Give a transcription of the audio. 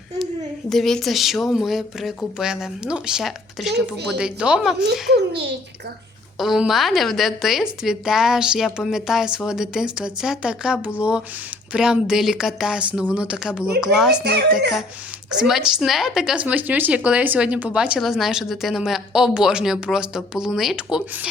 Дивіться, що ми прикупили. Ну, ще трішки побуде вдома. Клубничка. У мене в дитинстві теж, я пам'ятаю свого дитинства, це таке було прям делікатесно, воно таке було класне, таке смачне, таке смачнюче. І коли я сьогодні побачила, знаю, що дитина моя обожнює просто полуничку.